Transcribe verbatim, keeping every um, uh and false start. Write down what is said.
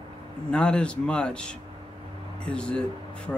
Not as much is it for